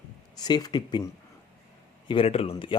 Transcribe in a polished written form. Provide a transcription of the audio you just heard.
Safety pin ಇವೆರಡರಲ್ಲಿ ಒಂದು.